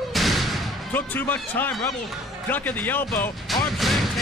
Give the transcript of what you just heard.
Took too much time. Rebel ducking the elbow. Arm drag.